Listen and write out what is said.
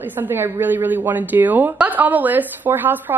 Something I really, really want to do. That's on the list for house projects.